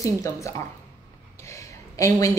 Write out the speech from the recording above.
Symptoms are. And when